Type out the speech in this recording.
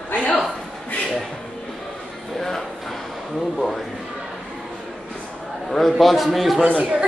I know. Yeah. Yeah. Oh boy. What really bugs me is when the.